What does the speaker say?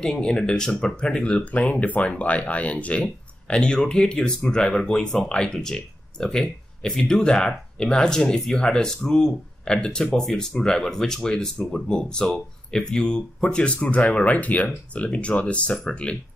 In a direction perpendicular to the plane defined by I and J, and you rotate your screwdriver going from I to J. Okay, if you do that, imagine if you had a screw at the tip of your screwdriver, which way the screw would move. So if you put your screwdriver right here, so let me draw this separately.